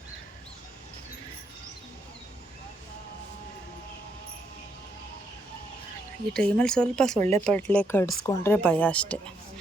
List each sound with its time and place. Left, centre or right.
6.3 s speech: centre
7.2 s speech: right
7.4 s speech: centre